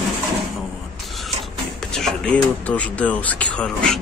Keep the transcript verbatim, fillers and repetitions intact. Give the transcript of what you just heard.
Вот, что-то и потяжелее, вот тоже деовский хороший.